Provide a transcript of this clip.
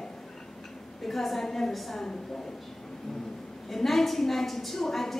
Because I never signed the pledge. In 1992, I did.